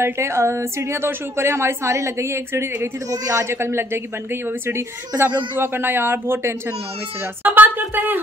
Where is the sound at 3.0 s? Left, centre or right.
Right.